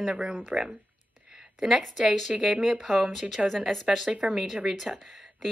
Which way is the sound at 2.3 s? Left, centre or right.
Right.